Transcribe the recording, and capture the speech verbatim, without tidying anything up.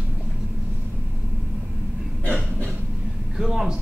Coulomb's